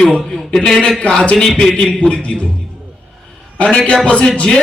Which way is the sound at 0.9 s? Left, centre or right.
Left.